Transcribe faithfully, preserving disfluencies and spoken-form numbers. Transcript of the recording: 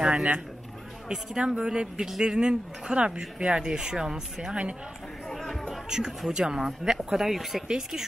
Yani. Eskiden böyle birilerinin bu kadar büyük bir yerde yaşıyor olması ya. Hani çünkü kocaman ve o kadar yüksekteyiz ki.